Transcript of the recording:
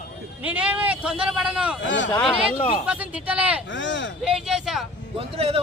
నేనేమి తొందరపడను, నేనేం big boss తిట్టలే, wait చేశా. గొంతులో ఏదో.